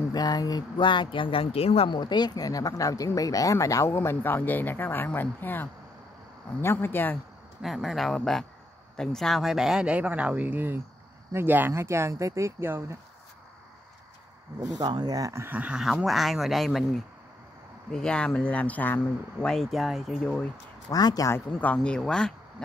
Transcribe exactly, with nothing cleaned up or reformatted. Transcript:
Qua gần, gần chuyển qua mùa tiết rồi nè, bắt đầu chuẩn bị bẻ mà đậu của mình còn gì nè các bạn mình thấy không, còn nhóc hết trơn. Đó, bắt đầu bà, tuần sau phải bẻ để bắt đầu nó vàng hết trơn, tới tuyết vô đó. Cũng còn không có ai ngoài đây, mình đi ra mình làm xàm mình quay chơi cho vui. Quá trời cũng còn nhiều quá.